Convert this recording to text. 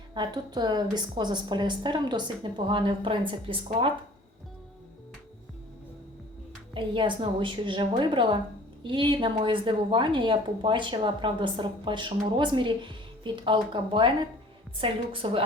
А тут віскоза з поліестером, досить непоганий, в принципі, склад. Я знову щось вже вибрала. І, на моє здивування, я побачила, правда, в 41 розмірі від Alka Bennett. Це люксовий.